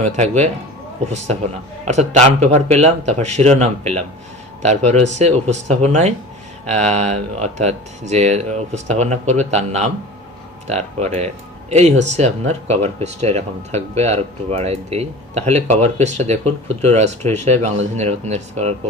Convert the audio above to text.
থাকবে উপস্থাপনা, অর্থাৎ টার্ম পেপার পেলাম, তারপর শিরোনাম পেলাম, তারপরে হচ্ছে উপস্থাপনায় অর্থাৎ যে উপস্থাপনা করবে তার নাম, তারপরে এই হচ্ছে আপনার কভার পেজটা এরকম থাকবে। আর একটু বাড়াই দিই, তাহলে কভার পেজটা দেখুন, ক্ষুদ্র রাষ্ট্র হিসেবে বাংলাদেশের নিরাপত্তা নিশ্চিত করার।